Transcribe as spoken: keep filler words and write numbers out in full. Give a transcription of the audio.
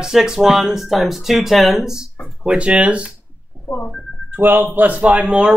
Six ones times two tens, which is twelve. twelve plus five more.